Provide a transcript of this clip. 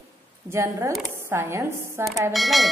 General सायन्सचा काय बघितला?